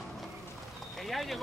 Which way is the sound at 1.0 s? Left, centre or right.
Centre.